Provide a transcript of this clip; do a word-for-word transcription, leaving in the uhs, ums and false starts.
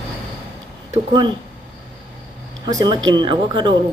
ทุกคน เราสิมากินอะโวคาโดลูก